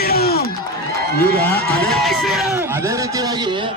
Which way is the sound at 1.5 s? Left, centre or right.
Centre.